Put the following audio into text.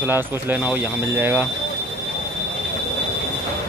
Flowers कुछ लेना हो यहाँ मिल जाएगा।